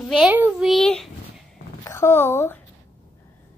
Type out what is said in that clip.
Very cool.